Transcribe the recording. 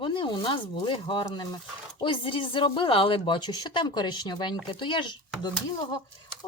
Вони у нас були гарними. Ось зріз зробила, але бачу, що там коричневеньке, то я ж до білого.